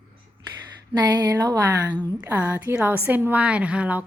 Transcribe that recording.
ในระหว่าง ที่เราเส้นไหว้นะคะเรา